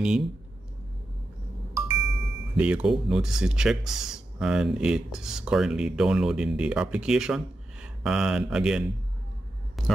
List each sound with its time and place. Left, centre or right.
0.0 s speech: centre
2.5 s speech: centre
9.8 s a sound: centre